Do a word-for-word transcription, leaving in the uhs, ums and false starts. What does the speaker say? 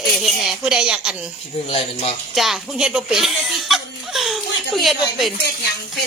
ออเฮ็ดแหน่ผู้ใดอยากอัน พี่พึ่งอะไรเป็นบ่ จ้าเพิ่งเฮ็ดบ่เป็น เพิ่งเฮ็ดบ่เป็น เฟซหยังเฟ